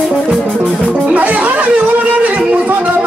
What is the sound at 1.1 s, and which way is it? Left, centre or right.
Music, right.